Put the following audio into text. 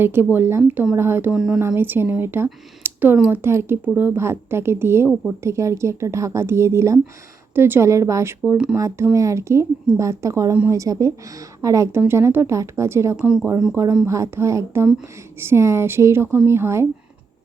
বললাম, তোমরা হয়তো অন্য নামে চেনো এটা। তো ওর মধ্যে আর কি পুরো ভাতটাকে দিয়ে ওপর থেকে আর কি একটা ঢাকা দিয়ে দিলাম। তো জলের বাষ্পর মাধ্যমে আর কি ভাতটা গরম হয়ে যাবে। আর একদম জানো তো টাটকা যেরকম গরম গরম ভাত হয় একদম সেই রকমই হয়।